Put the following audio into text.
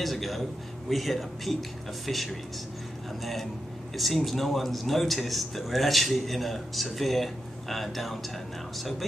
Years ago, we hit a peak of fisheries, and then it seems no one's noticed that we're actually in a severe downturn now. So.